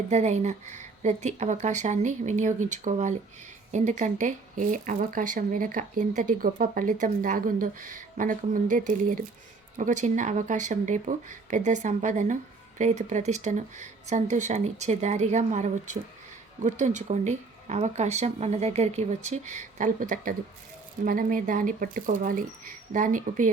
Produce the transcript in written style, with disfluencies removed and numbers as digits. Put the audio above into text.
పెద్దదైనా ప్రతి అవకాశాన్ని వినియోగించుకోవాలి. ఎందుకంటే ఏ అవకాశం వెనుక ఎంతటి గొప్ప ఫలితం దాగుందో మనకు ముందే తెలియదు. ఒక చిన్న అవకాశం రేపు పెద్ద సంపదను, పేరు ప్రతిష్టను, సంతోషాన్ని ఇచ్చే దారిగా మారవచ్చు. గుర్తుంచుకోండి, అవకాశం మన దగ్గరికి వచ్చి తలుపు తట్టదు. మనమే దాన్ని పట్టుకోవాలి, దాన్ని ఉపయోగించుకోవాలి.